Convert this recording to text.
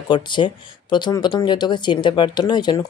করছে। প্রথম প্রথম যেহেতু ওকে চিনতে পারতো না, ওই জন্য।